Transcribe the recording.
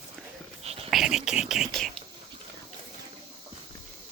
എടാ, നിക്ക് നിക്ക് നിക്ക്.